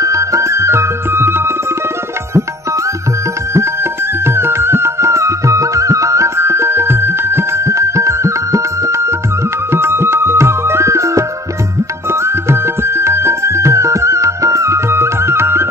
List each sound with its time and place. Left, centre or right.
0.0 s music: right
4.3 s music: right
9.7 s music: right